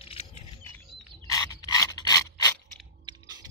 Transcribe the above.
(no speech)